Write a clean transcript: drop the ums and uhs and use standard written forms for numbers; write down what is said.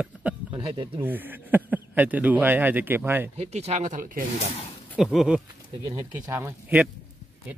มันให้แต่ดู ให้จะดูให้ ให้จะเก็บให้ เห็ดขี้ช้างก็ทะเลเค็มเหมือนกัน โอ้โห เคยกินเห็ดขี้ช้างไหม เห็ด เห็ด